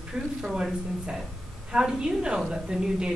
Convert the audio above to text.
Proof for what has been said. How do you know that the new data